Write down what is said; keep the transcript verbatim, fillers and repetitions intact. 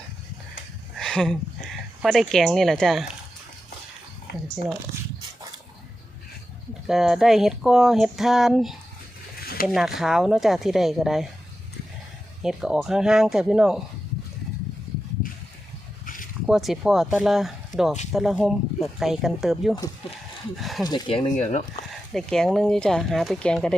พอได้แกงนี่แหละจ้ะ พี่น้อง ก็ได้เห็ดก้อเห็ดทาน เห็ดหนาขาวเนาะจ้ะที่ได้ก็ได้ เห็ดก็ออกห่างๆจ้ะพี่น้อง กลัวสิพ่อแต่ละดอกแต่ละห่มก็ไกลกันเติบอยู่ ได้แกงหนึงอยู่เนาะ ได้แกงหนึงอยู่จ้ะหาไปแกงก็ได้